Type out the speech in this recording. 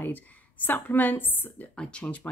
Supplements. I changed my